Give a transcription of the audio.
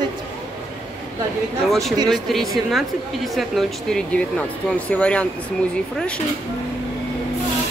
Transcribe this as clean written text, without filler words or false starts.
Да, 19, Ну, в общем, 03 17 50 04 19. Вон все варианты смузи фреши.